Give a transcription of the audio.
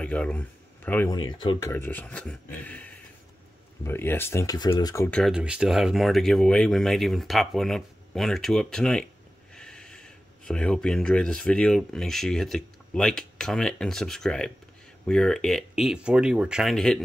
I got them. Probably one of your code cards or something. Maybe. But yes, thank you for those code cards. We still have more to give away. We might even pop one or two up tonight. So I hope you enjoy this video. Make sure you hit the like, comment, and subscribe. We are at 840. We're trying to hit